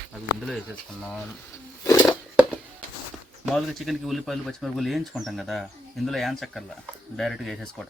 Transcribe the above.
అవి ఇందులో వేసేసుకుందాం. మామూలుగా చికెన్కి ఉల్లిపాయలు పచ్చిమిరపకాయలు వేయించుకుంటాం కదా, ఇందులో వేయించక్కర్లా, డైరెక్ట్గా వేసేసుకోవటం.